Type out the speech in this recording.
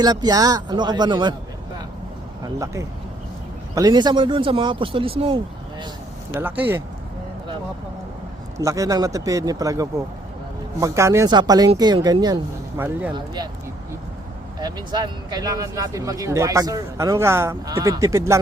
Tilapia. Ano ka ba naman? Ang laki. Palinisan mo na doon sa mga apostolis mo. Lalaki eh. Laki ng natipid ni Palagapo. Magkano yan sa palengke yung ganyan? Mahal yan. Mahal yan. Eh, minsan, kailangan natin maging Hindi, pag wiser. ano ka, tipid-tipid lang.